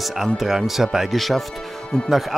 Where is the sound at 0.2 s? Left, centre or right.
Centre.